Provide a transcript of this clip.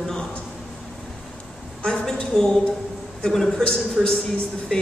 Not. I've been told that when a person first sees the face